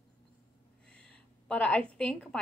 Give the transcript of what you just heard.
But I think my